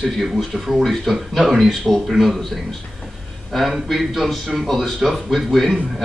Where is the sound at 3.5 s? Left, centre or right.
Centre.